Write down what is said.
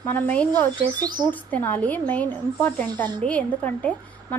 మనం మెయిన్గా వచ్చేసి ఫ్రూట్స్ తినాలి, మెయిన్ ఇంపార్టెంట్ అండి. ఎందుకంటే మన